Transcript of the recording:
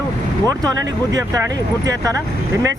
ఓటుతోనే నీకు బుద్ధి చెప్తారని గుర్తు చేస్తారా. ఎంఎస్.